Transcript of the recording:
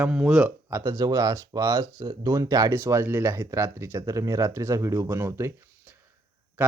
त्यामुळं आता जवळ आसपास 2 ते 2:30 वाजलेले आहेत रात्रीच्या, तर मी रात्रीचा व्हिडिओ बनवतोय.